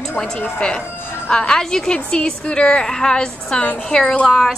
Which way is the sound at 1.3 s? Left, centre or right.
Centre.